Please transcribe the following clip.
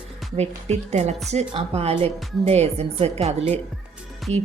വെട്ടിത്തിളച്ച് ആ പാലിന്റെ എസൻസൊക്കെ അതിൽ ഈ